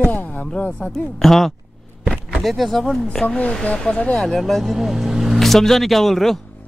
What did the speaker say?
हाम्रो साथी। हाँ। लेते साबुन सँगै त्यहाँ पछाडि हालेर लैदिनु। समझा नहीं क्या बोल रहे हो?